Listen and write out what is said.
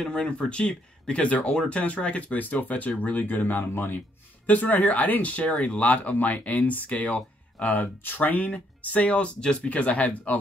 Getting rid of them for cheap because they're older tennis rackets, but they still fetch a really good amount of money. This one right here, I didn't share a lot of my N-scale train sales just because I had a